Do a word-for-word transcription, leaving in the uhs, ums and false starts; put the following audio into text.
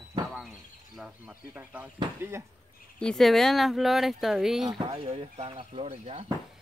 Estaban las matitas estaban chiquitillas. Y se ven las flores todavía. Ajá, y hoy están las flores ya.